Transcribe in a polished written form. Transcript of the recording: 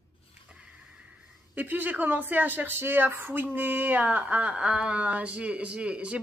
Et puis j'ai commencé à chercher, à fouiner, j'ai